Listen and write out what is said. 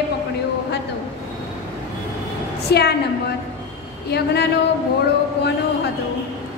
પકડ્યો હતો. 4 નંબર, યજ્ઞનો ઘોડો કોનો હતો?